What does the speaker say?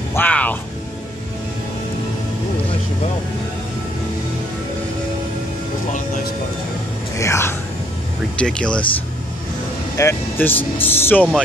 Wow. Ooh, nice Chevelle. There's a lot of nice cars here. Yeah, ridiculous. There's so much.